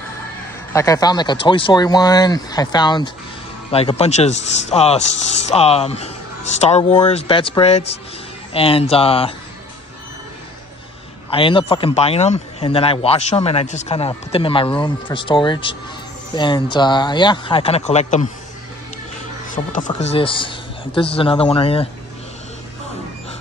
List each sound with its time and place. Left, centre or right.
0.7 s a man's voice: centre
11.2 s a man's voice: centre
19.5 s a man's voice: left